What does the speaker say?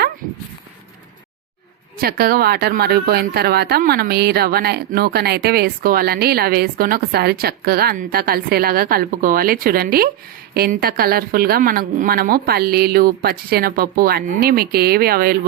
చక్కగా వాటర్ మరిగిపోయిన తర్వాత మనం ఈ రవ్వ నూకనైతే వేసుకోవాలండి. ఇలా వేసుకొని ఒకసారి చక్కగా అంతా కలిసేలాగా కలుపుకోవాలి. చూడండి ఎంత కలర్ఫుల్గా మనము పల్లీలు, పచ్చిశనగపప్పు అన్నీ మీకు ఏవి అవైలబుల్.